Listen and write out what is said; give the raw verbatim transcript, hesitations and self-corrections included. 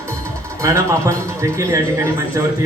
Madam, आपण देखील या ठिकाणी मंचावरती.